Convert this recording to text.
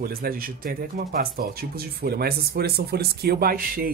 Folhas, né, gente? Eu tenho até aqui uma pasta, ó, tipos de folha, mas essas folhas são folhas que eu baixei.